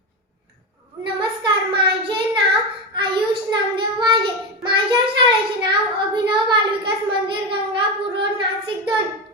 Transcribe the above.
नमस्कार, माझे नाव आयुष नामदेव वाजे. माझ्या शाळेचे नाव अभिनव बालविकास मंदिर, गंगापूर रोड, नाशिक 2.